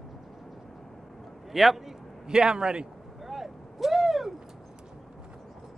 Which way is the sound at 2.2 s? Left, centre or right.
Centre.